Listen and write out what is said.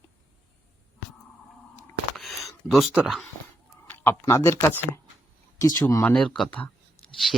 দোস্তরা, আপনাদের কাছে কিছু মনের কথা।